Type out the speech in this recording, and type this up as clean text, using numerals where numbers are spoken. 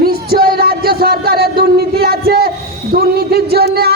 নিশ্চয় রাজ্য সরকারের দুর্নীতি আছে, দুর্নীতির জন্য।